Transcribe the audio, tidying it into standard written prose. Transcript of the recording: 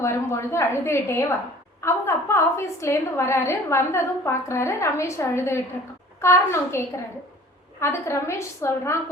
வரும்பொழுது அழுதுகிட்டே வரான். அவங்க அப்பா ஆஃபீஸ்லேருந்து வராரு. வந்ததும் பார்க்குறாரு, ரமேஷ் அழுதுகிட்டு இருக்கான். காரணம் கேட்குறாரு. அதுக்கு ரமேஷ் சொல்கிறான்,